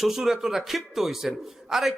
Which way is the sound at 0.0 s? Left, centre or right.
Centre.